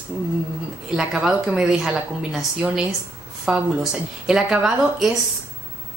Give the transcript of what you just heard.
El acabado que me deja, la combinación es fabulosa. El acabado es